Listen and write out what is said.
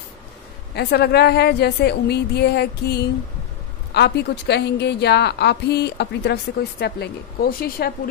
ऐसा लग रहा है जैसे उम्मीद ये है कि आप ही कुछ कहेंगे या आप ही अपनी तरफ से कोई स्टेप लेंगे। कोशिश है पूरी।